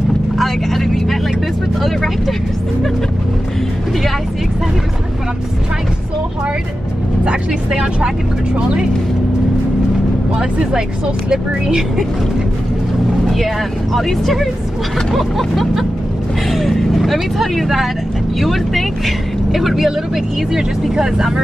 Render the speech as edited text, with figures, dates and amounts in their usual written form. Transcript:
Like at an event like this with other Raptors. Yeah, I see exactly what's but I'm just trying so hard to actually stay on track and control it. While this is like so slippery. Yeah, and all these turns. Let me tell you that you would think it would be a little bit easier just because I'm